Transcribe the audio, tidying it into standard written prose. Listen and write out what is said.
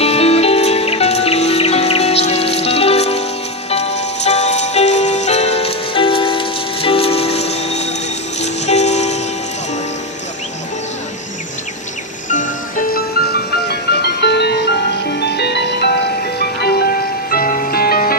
(no speech)